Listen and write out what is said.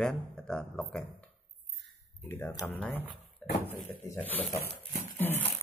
এটা লকেট, এইকেইটাৰ কাম নাই। তাৰপিছত টি চাৰ্টকেইটা চাওক।